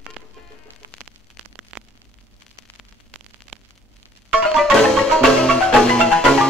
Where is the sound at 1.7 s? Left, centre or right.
Right.